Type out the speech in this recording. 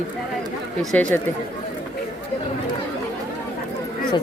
ವಿಶೇಷತೆ.